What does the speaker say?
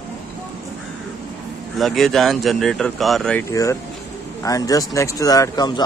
Luggage and generator car right here, and just next to that comes